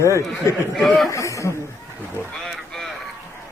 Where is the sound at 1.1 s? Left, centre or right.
Left.